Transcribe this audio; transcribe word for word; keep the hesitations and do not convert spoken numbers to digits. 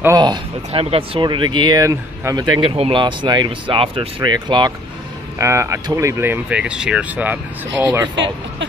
Oh, the time I got sorted again. I didn't get home last night. It was after three o'clock. Uh, I totally blame Vegas Cheers for that. It's all their fault.